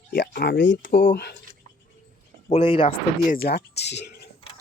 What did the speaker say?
আমি তো বলে এই রাস্তা দিয়ে যাচ্ছি।